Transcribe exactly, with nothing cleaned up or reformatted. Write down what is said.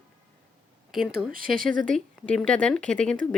কিন্তু শেষে যদি ডিমটা দেন খেতে কিন্তু।